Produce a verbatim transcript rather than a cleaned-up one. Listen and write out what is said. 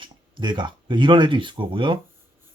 내각. 이런 애도 있을 거고요.